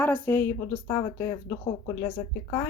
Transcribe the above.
Зараз я її буду ставити в духовку для запікання.